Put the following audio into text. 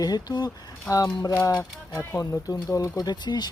যেহেতু আমরা এখন নতুন দল গঠেছি।